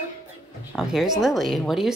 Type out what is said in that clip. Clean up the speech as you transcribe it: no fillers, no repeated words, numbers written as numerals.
Oh, here's Lily. What do you